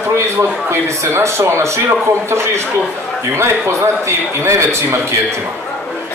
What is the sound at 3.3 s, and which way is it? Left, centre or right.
A man's voice, right.